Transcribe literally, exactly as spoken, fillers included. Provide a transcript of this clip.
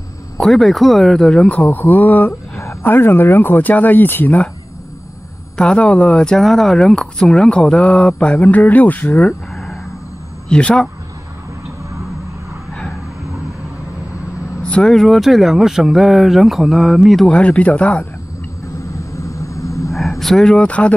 魁北克的人口和安省的人口加在一起呢，达到了加拿大人口总人口的百分之六十以上。所以说这两个省的人口呢，密度还是比较大的。所以说它的。